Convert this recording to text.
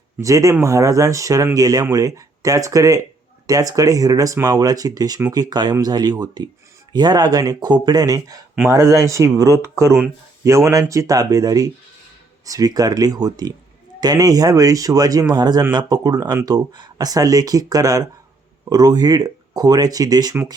जेधे महाराजांस शरण गेल्यामुळे त्याचकडे हिरडस मावळाची देशमुखी कायम झाली होती. ह्या रागाने खोपड्याने महाराजांशी विरोध करून यवनांची ताबेदारी स्वीकारली होती. त्याने ह्या वेळी शिवाजी महाराजांना पकडून आणतो असा लेखी करार रोहिड खोऱ्याची देशमुखी.